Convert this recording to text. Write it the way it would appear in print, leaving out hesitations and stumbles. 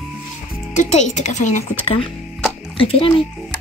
Tutaj jest taka fajna kuczka. Otwieramy.